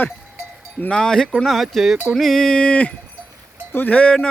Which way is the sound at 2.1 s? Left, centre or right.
Centre.